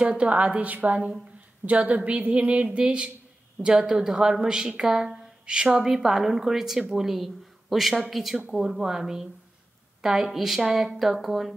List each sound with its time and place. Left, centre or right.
0.0 s a woman's voice: right; by 11.5 s centre